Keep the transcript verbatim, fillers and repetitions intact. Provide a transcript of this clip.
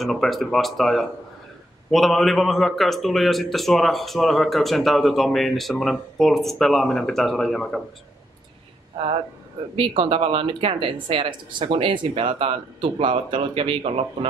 Nopeasti vastaan ja muutama ylivoimahyökkäys tuli ja sitten suora, suora hyökkäyksen täytöt omiin, niin semmoinen puolustuspelaaminen pitää saada jämäkämmäksi. Viikko on tavallaan nyt käänteisessä järjestyksessä, kun ensin pelataan tuplaottelut ja viikonloppuna.